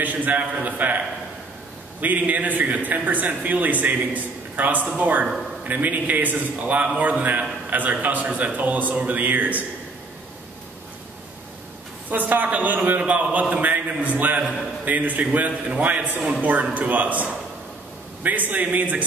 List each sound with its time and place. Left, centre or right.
0.0 s a man's voice: right
12.1 s a man's voice: right